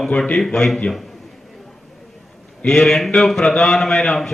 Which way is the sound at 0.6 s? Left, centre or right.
Centre.